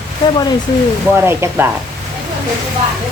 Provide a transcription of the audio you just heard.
ได้บ่ได้ซื้อ บ่ได้จักบาท